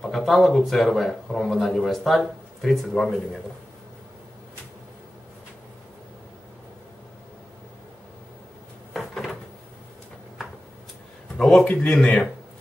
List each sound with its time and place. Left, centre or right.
0.0 s speech: centre
9.1 s cupboard open or close: centre
11.3 s speech: centre
11.6 s speech: centre